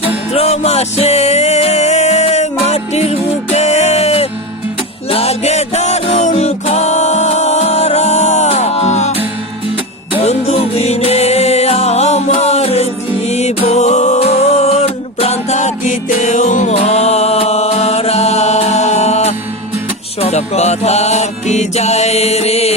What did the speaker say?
চৈত্র মাসে মাটির বুকে লাগে দারুণ খরা, বন্ধু বিনে আমার জীবন প্রাণ থাকিতেও মরা। সব কথা কি যায় রে।